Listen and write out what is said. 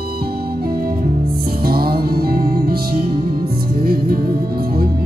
상심세컨.